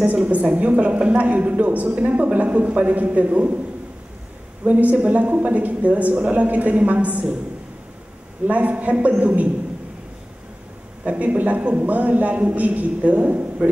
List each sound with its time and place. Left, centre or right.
0.0 s a man's voice: right
4.6 s a woman's voice: right
8.5 s a man's voice: right
11.1 s a man's voice: right